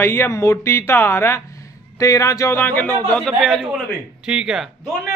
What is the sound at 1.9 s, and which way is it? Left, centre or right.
Speech, left.